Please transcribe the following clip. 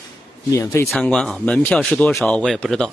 免费参观啊，门票是多少我也不知道。